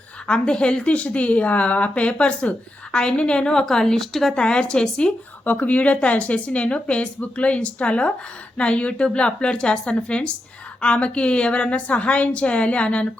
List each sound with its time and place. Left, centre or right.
0.3 s a woman's voice: centre
4.4 s a woman's voice: centre
5.5 s a woman's voice: left